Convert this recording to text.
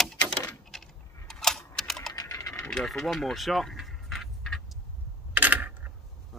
We'll go for one more shot.